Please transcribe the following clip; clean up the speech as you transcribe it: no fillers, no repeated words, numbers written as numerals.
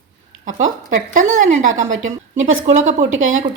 അപ്പോൾ പെട്ടെന്ന് തന്നെ ഉണ്ടാക്കാൻ പറ്റും. ഇനിയിപ്പോൾ സ്കൂളൊക്കെ പൂട്ടിക്കഴിഞ്ഞാൽ.